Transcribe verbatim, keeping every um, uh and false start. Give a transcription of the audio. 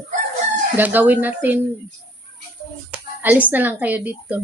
Gagawin natin, alis na lang kayo dito.